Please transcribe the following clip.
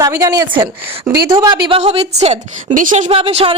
দাবি জানিয়েছেন। বিধবা বিবাহ বিচ্ছেদ বিশেষভাবে।